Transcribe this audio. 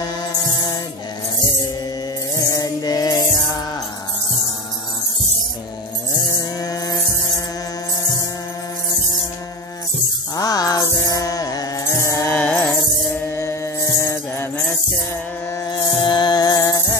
ለእልያ አበር በመስቀል።